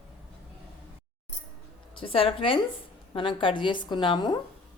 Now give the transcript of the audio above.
చూసారా ఫ్రెండ్స్, మనం కట్ చేసుకున్నాము.